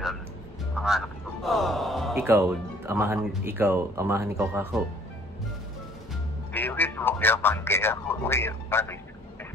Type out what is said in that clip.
Pangarap ku. Ikaw, amahan ikaw, amahan ikaw kaku'. Di' mismu kaya pangke aku, uy, pare.